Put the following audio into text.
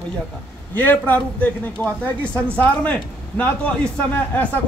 भैया का। ये प्रारूप देखने को आता है कि संसार में ना तो इस समय ऐसा।